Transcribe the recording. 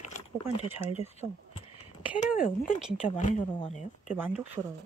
보관 되게 잘 됐어. 캐리어에 은근 진짜 많이 들어가네요. 되게 만족스러워.